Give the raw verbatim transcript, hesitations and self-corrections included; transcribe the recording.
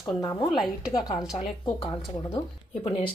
కుందాము. లైట్గా కాల్చాలి, ఎక్కువ కాల్చకూడదు. ఇప్పుడు నేను.